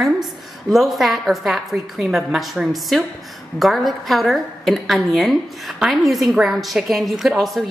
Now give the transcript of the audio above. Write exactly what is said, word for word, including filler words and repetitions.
Low fat or fat-free cream of mushroom soup, garlic powder, an onion. I'm using ground chicken. You could also